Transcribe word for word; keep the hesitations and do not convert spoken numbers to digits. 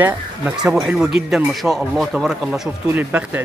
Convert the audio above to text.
مكسبه حلو جدا ما شاء الله تبارك الله. شوف طول البخت.